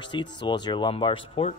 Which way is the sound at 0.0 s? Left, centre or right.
Centre.